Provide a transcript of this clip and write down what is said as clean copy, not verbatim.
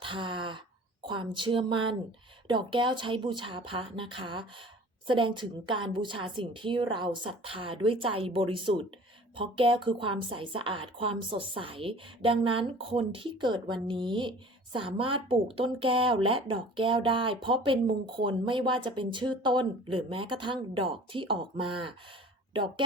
ธา ความเชื่อมั่น ดอกแก้วใช้บูชาพระนะคะ แสดงถึงการบูชาสิ่งที่เราศรัทธาด้วยใจบริสุทธิ์ เพราะแก้วคือความใสสะอาดความสดใส ดังนั้นคนที่เกิดวันนี้ สามารถปลูกต้นแก้วและดอกแก้วได้ เพราะเป็นมงคลไม่ว่าจะเป็นชื่อต้น หรือแม้กระทั่งดอกที่ออกมา ดอกแก้ว